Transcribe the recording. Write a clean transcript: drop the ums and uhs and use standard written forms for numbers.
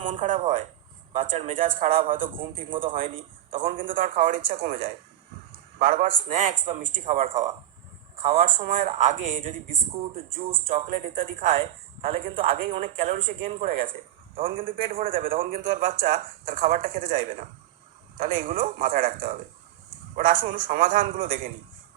মন খারাপ হয়, বাচ্চার মেজাজ খারাপ, হয়তো ঘুম ঠিক মতো হয়নি, তখন কিন্তু তার খাওয়ার ইচ্ছা কমে যায়। বারবার স্ন্যাক্স বা মিষ্টি খাবার খাওয়া, খাওয়ার সময়ের আগে যদি biscuit, juice, chocolate ইত্যাদি খায়, তাহলে কিন্তু আগেই অনেক ক্যালোরি সে গেন করে গেছে, তখন কিন্তু পেট ভরে যাবে, তখন কিন্তু আর বাচ্চা তার খাবারটা খেতে চাইবে না। তাহলে এগুলো মাথায় রাখতে হবে। এবার আসুন সমাধানগুলো দেখে নিই।